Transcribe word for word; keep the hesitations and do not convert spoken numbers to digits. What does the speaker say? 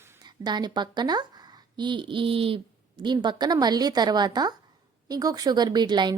దాని పక్కన ఈ ఈ దీని పక్కన మళ్ళీ తర్వాత ఇంకొక sugar bead line.